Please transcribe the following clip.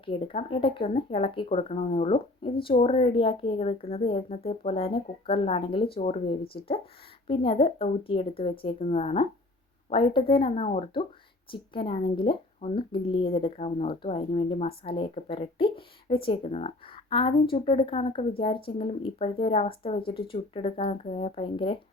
എടുക്കാം. ഇടയ്ക്കൊന്ന് ഇളക്കി കൊടുക്കണമെന്നേ ഉള്ളൂ. ഇത് ചോറ് റെഡിയാക്കി എടുക്കുന്നത് എന്നത്തെ പോലെ തന്നെ കുക്കറിലാണെങ്കിൽ ചോറ് വേവിച്ചിട്ട് പിന്നെ അത് ഊറ്റിയെടുത്ത് വെച്ചേക്കുന്നതാണ്. വൈകിട്ടത്തേനെന്നാൽ ഓർത്തു ചിക്കനാണെങ്കിൽ ഒന്ന് ഗ്രില്ല് ചെയ്തെടുക്കാമെന്ന് ഓർത്തു. അതിന് വേണ്ടി മസാലയൊക്കെ പുരട്ടി വെച്ചേക്കുന്നതാണ്. ആദ്യം ചുട്ടെടുക്കാമെന്നൊക്കെ വിചാരിച്ചെങ്കിലും ഇപ്പോഴത്തെ ഒരു അവസ്ഥ വെച്ചിട്ട് ചുട്ടെടുക്കാനൊക്കെ ഭയങ്കര